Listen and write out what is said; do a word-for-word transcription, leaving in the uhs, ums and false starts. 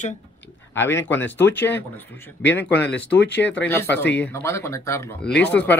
Ah, vienen con estuche. Con estuche. Vienen con el estuche, traen la pastilla. Nomás de conectarlo. Listos para.